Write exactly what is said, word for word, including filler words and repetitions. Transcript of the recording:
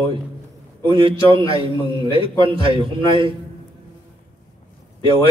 Cũng như cho ngày mừng lễ quan thầy hôm nay. Điều ấy.